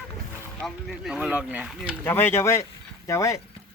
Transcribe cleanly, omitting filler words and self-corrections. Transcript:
เอามาล็อกเนี่ย จับไว้จับไว้จับไว้